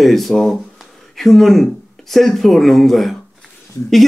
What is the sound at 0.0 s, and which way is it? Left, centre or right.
Speech, centre.